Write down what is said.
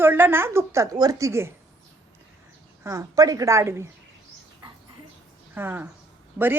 सोडलं ना दुखतात. वरती घे. हां, पड इकडं आडवी. हां, बरी.